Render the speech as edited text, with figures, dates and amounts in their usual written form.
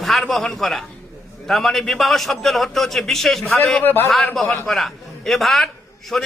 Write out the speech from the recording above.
ভার বহন করা, তার মানে বিবাহ শব্দের অর্থ হচ্ছে বিশেষভাবে ভার বহন করা। এ ভার।